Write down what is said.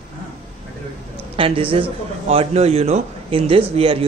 And this is Arduino Uno. In this we are